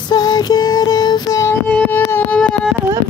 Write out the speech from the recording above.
I get.